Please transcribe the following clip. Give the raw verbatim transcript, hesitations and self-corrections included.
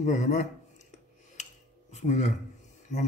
يا جماعة، بسم الله.